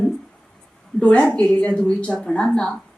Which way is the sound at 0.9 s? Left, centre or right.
Centre.